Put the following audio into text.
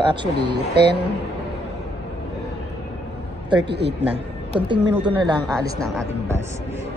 Actually, 10:38 na. Kunting minuto na lang, aalis na ang ating bus.